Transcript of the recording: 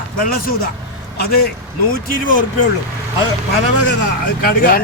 വെള്ളസൂത അത് 120 ഉറുപ്പ്യുള്ളൂ. അത് പലവകത കടുക.